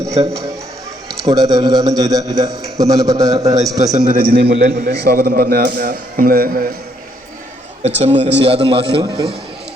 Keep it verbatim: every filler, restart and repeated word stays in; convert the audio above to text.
കൂടാതെ ഉദ്ഘാടനം ചെയ്ത ബഹുമാനപ്പെട്ട വൈസ് പ്രസിഡന്റ് രജനി മുല്ലൻ, സ്വാഗതം പറഞ്ഞ നമ്മളെ എച്ച് എം സിയാദ് മാഷ്.